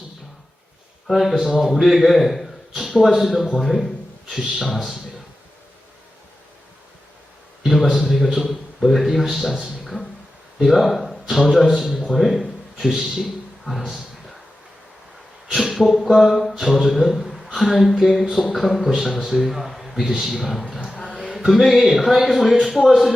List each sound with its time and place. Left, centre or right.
1.1 s a man's voice: centre
3.6 s a sound: centre
4.4 s a man's voice: centre
7.6 s a sound: centre
8.0 s a man's voice: centre
13.7 s speech: centre
15.5 s a man's voice: centre